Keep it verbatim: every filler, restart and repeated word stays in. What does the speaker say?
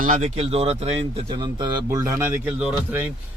जालना देखील जोरात राहील, त्याच्यानंतर बुलढाणा देखील जोरात राहील.